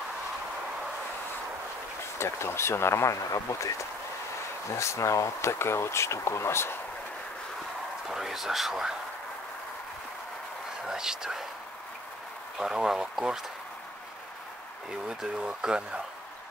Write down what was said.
Так, там все нормально работает. Единственное, вот такая вот штука у нас произошла. Значит, порвала корд и выдавила камеру.